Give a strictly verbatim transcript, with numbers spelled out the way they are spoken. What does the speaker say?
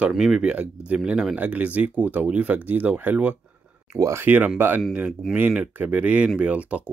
ميمي بيقدم لنا من أجل زيكو توليفة جديدة وحلوة. وأخيرا بقى النجمين الكبيرين بيلتقوا.